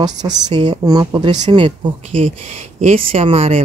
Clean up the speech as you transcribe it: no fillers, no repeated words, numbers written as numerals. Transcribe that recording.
Possa ser um apodrecimento, porque esse amarelo.